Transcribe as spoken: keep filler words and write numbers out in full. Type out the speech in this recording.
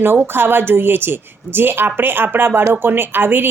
નવું ખાવા જોઈએ છે, જે આપણે આપણા બાળકોને આવી.